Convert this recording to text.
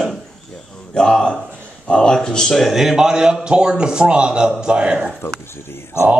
God, I like to say it. Anybody up toward the front up there? Focus it in.